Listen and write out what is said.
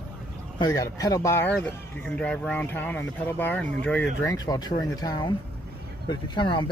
They got a pedal bar that you can drive around town on the pedal bar and enjoy your drinks while touring the town. But if you come around